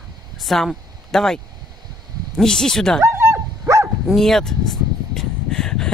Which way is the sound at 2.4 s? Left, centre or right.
Centre.